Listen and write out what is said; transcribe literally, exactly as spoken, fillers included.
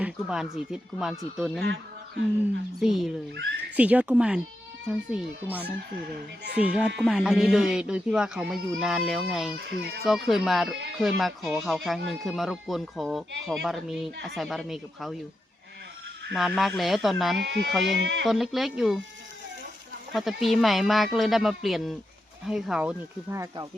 เป็นกุมารสี่ทิศกุมารสี่ตนนั่น อืม สี่เลย สี่ยอดกุมาร ทั้งสี่กุมารทั้งสี่เลย สี่ยอดกุมาร อันนี้โดยโดยที่ว่าเขามาอยู่นานแล้วไง คือก็เคยมาเคยมาขอเขาครั้งหนึ่งเคยมารบกวนขอขอบารมีอาศัยบารมีกับเขาอยู่ นานมากแล้วตอนนั้นคือเขายังต้นเล็กๆอยู่ พอแต่ปีใหม่มาก็เลยได้มาเปลี่ยนให้เขานี่คือผ้าเก่าที่